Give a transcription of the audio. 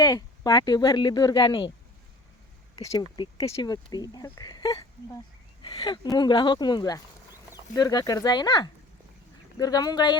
पाठी भरली दुर्गाने. कशी बघती, कशी बघती. मुंगळा होक मुंगळा. दुर्गाकर जाई ना, दुर्गा मुंगळा.